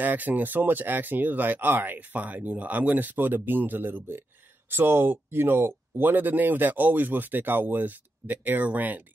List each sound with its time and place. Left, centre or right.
0.0 s speech: right